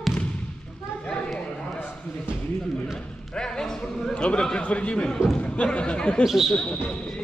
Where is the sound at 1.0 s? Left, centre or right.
Left.